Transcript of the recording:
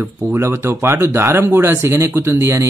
పువ్వులతో పాటు దారం కూడా సిగనెక్కుతుంది అని.